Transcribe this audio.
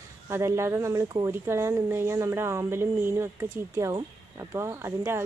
അതല്ലാതെ നമ്മൾ കോരിക്കളയാൻ നിന്ന് കഴിഞ്ഞാൽ നമ്മുടെ ആമ്പലും മീനും ഒക്കെ ചീത്തയാവും. അപ്പോൾ അതിന്റെ.